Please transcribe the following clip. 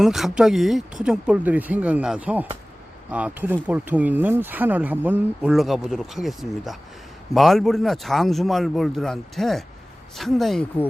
오늘 갑자기 토종벌들이 생각나서 토종벌통 있는 산을 한번 올라가 보도록 하겠습니다. 말벌이나 장수말벌들한테 상당히 그